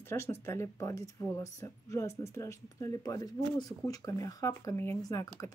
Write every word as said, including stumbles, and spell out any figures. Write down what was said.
Страшно стали падать волосы. Ужасно страшно стали падать волосы кучками, охапками. Я не знаю, как это.